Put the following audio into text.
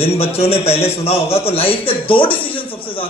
जिन बच्चों ने पहले सुना होगा तो लाइफ के दो डिसीजन सबसे ज्यादा।